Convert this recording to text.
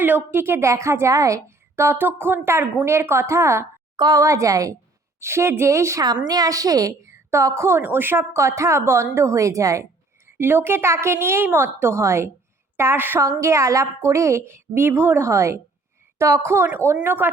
লোকটিকে দেখা যায় ততক্ষণ তার গুণের কথা কওয়া যায়। সে যেই সামনে আসে তখন ওসব কথা বন্ধ হয়ে যায়। লোকে তাকে নিয়েই মত্ত হয়, তার সঙ্গে আলাপ করে বিভোর হয়। তখন অন্য।